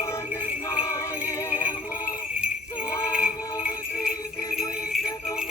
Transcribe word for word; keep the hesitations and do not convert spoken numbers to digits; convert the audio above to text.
Не знаємо. Слава Отцю і Сину і Святому.